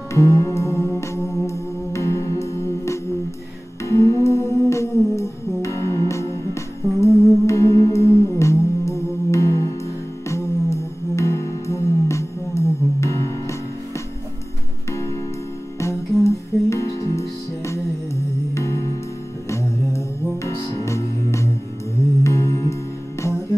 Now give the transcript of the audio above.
I got things to say that I won't say anyway. I got